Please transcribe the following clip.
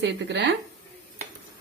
சேர்த்துக்கிறேன்.